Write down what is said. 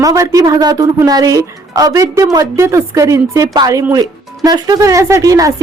सीमावर्ती भागातून होणारे अवैध मद्य तस्करींचे पाळेमुळे नष्ट करण्यासाठी नाशिक.